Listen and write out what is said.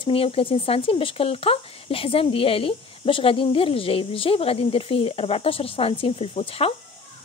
38 سنتيم باش كنلقى الحزام ديالي باش غادي ندير الجيب. الجيب غادي ندير فيه 14 سنتيم في الفتحة.